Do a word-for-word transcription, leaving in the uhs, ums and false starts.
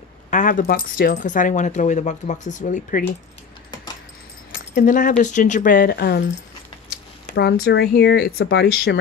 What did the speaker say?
I have the box still because I didn't want to throw away the box. The box is really pretty. And then I have this gingerbread um, bronzer right here. It's a body shimmer.